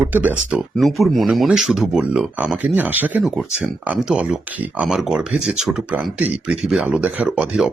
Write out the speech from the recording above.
করতে ব্যস্ত। নূপুর মনে মনে শুধু বলল, আমাকে নিয়ে আশা কেন করছেন? আমি তো অলক্ষী। আমার গর্ভে যে ছোট প্রাণটি পৃথিবীর আলো দেখার অধীর।